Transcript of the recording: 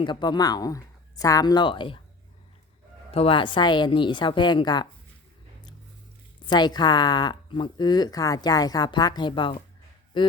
กับป้าเหมา300เพราะว่าใส่อันนี้สาวแพงก็ ใส่ค่ามักอื้อค่าจ่ายค่าพักให้เบา